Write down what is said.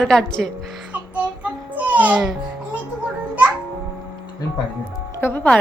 কাটছে। হ্যাঁ। আমি পারি না। বাবা।